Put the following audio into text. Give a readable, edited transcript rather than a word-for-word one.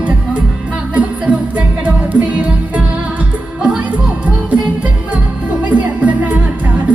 จะหน่อยอาบน้ำสนุกใจกระโดดตีลังกา โอ้ยผู้ผู้เก่งขึ้นมาผู้ไม่เกียดจะนาตา